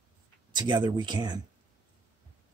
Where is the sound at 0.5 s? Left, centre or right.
Centre.